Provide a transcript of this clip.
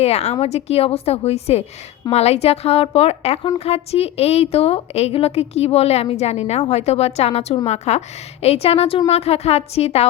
আমার যে কি অবস্থা হইছে মালাই চা খাওয়ার পর। এখন খাচ্ছি এই তো, এইগুলোকে কি বলে আমি জানি না, হয়তো বা চানাচুর মাখা। এই চানাচুর মাখা খাচ্ছি, তাও।